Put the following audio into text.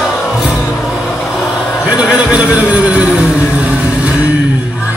Gedo, gedo, gedo, gedo, gedo, gedo, gedo.